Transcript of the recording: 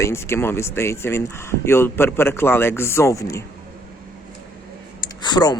Українській мові, здається, він його переклали як "зовні". From.